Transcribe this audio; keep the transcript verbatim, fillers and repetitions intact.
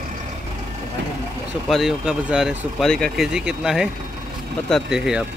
सुपारियों का बाजार है। सुपारी का केजी कितना है बताते हैं आप।